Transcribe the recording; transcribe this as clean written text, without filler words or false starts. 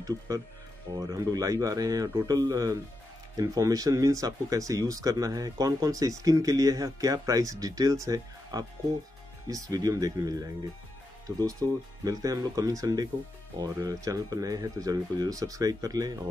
YouTube पर, और हम लोग लाइव आ रहे हैं। Total information means आपको कैसे यूज़ करना है, कौन कौन से स्किन के लिए है, क्या प्राइस डिटेल्स है, आपको इस वीडियो में देखने मिल जाएंगे। तो दोस्तों मिलते हैं हम लोग कमिंग संडे को, और चैनल पर नए हैं तो चैनल को जरूर सब्सक्राइब कर लें।